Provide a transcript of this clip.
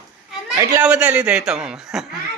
એટલા બધા લીધા એ તો મામા.